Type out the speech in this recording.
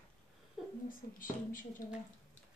Nasıl bir şeymiş acaba?